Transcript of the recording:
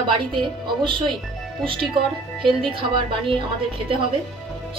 বাড়িতে অবশ্যই পুষ্টিকর হেলদি খাবার বানিয়ে আমাদের খেতে হবে।